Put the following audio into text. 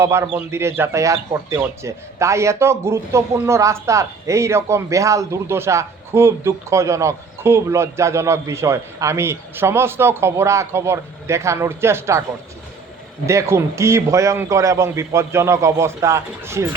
বাবার মন্দিরে যাতায়াত করতে হচ্ছে। তাই এত গুরুত্বপূর্ণ রাস্তার এই রকম বেহাল দুর্দশা খুব দুঃখজনক, খুব লজ্জাজনক বিষয়। আমি সমস্ত খবরাখবর দেখানোর চেষ্টা করছি। দেখুন কি ভয়ঙ্কর এবং বিপজ্জনক অবস্থা।